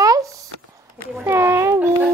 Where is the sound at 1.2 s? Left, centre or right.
Right.